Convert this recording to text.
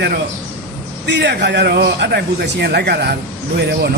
တော့သိတဲ့အခါကျတော့အတိုင် position လိုက်ကတာလွယ်တယ်ပေါ့နော်။